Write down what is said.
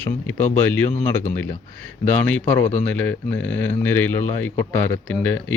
ഇപ്പോൾ ബലിയൊന്നും നടക്കുന്നില്ല. ഇതാണ് ഈ പർവ്വത നിരയിലുള്ള ഈ കൊട്ടാരത്തിന്റെ.